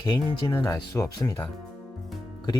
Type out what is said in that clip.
개인인지는 알 수 없습니다.